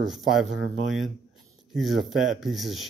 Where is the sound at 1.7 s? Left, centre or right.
Centre.